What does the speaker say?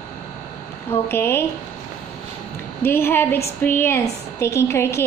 Okay. Do you have experience taking care